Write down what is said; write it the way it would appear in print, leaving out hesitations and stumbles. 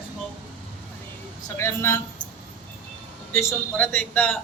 भाऊ आणि सगळ्यांना उद्देशून परत एकदा.